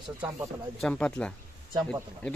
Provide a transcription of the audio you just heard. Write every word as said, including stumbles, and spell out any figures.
চাম্পাতলা। চাম্পাতলা। চাম্পাতলা।